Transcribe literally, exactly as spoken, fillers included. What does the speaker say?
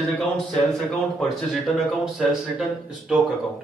Account, sales account, purchase return account, sales return, stock account.